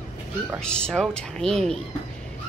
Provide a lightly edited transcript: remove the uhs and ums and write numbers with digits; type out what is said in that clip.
You are so tiny.